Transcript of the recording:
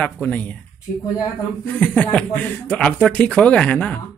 आपको नहीं है। ठीक हो जाएगा तो हम क्यों विकलांग बने? तो अब तो ठीक हो गए हैं ना। हाँ।